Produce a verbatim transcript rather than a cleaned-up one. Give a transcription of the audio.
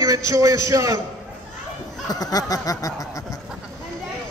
You enjoy a show.